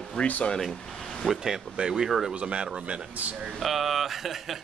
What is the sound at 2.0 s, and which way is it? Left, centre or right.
Speech, centre.